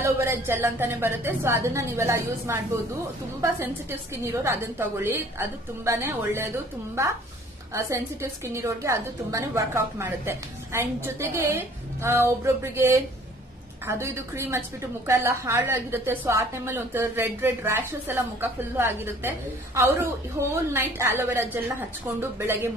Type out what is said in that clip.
Aloe vera gel ಅಂತಾನೆ ಬರುತ್ತೆ. So ಅದನ್ನ ನೀವೆಲ್ಲ ಯೂಸ್ ಮಾಡಬಹುದು. ತುಂಬಾ ಸೆನ್ಸಿಟಿವ್ ಸ್ಕಿನ್ ಇರೋರು ಅದನ್ನ ತಗೊಳ್ಳಿ, ಅದು ತುಂಬಾನೇ ಒಳ್ಳೇದು. ತುಂಬಾ ಸೆನ್ಸಿಟಿವ್ ಸ್ಕಿನ್ ಇರೋರ್ಗೆ ಅದು ತುಂಬಾನೇ ವರ್ಕೌಟ್ ಮಾಡುತ್ತೆ. ಅಂಡ್ ಜೊತೆಗೆ ಒಬ್ರೊಬ್ರಿಗೆ ಅದು ಇದು ಕ್ರೀಮ್ ಹಚ್ಬಿಟ್ಟು ಮುಖ ಎಲ್ಲ ಹಾಳಾಗಿರುತ್ತೆ. ಸೊ ಆ ಟೈಮಲ್ಲಿ ಒಂಥರ red red rashes ಎಲ್ಲ ಮುಖ ಫುಲ್ ಆಗಿರುತ್ತೆ. ಅವರು whole night aloe vera gel ಹಚ್ಕೊಂಡು ಬೆಳಗ್ಗೆ.